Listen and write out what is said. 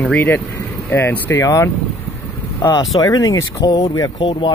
Read it and stay on. So everything is cold. We have cold water.